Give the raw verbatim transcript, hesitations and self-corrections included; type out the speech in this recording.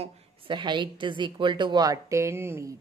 So height is equal to what? ten meters.